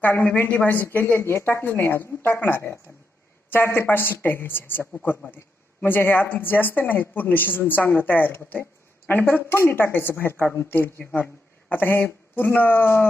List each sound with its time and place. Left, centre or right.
0.0 s a woman's voice: left